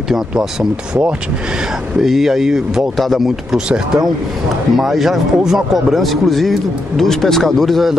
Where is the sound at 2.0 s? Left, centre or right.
Centre.